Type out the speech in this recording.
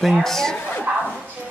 Thanks.